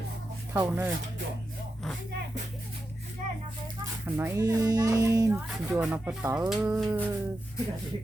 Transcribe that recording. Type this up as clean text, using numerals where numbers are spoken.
thauj na. Qhov no ib ncua no puag tod.